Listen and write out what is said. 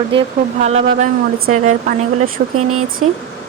দিয়ে খুব ভালোভাবে আমি মরিচের গায়ের পানিগুলো শুকিয়ে নিয়েছি।